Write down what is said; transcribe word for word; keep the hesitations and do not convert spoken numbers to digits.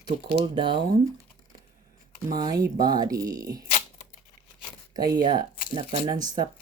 To cool down my body. Kaya naka non-stop.